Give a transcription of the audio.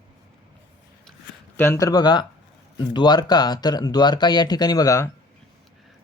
त्यानंतर बघा द्वारका, तर द्वारका या ठिकाणी बघा.